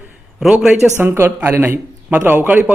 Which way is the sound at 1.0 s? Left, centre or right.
Right.